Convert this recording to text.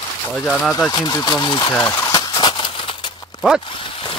Pojď a natáčím ty tlumíče. Pojď!